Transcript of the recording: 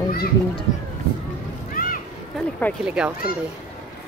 De lindo. Olha que parque legal também.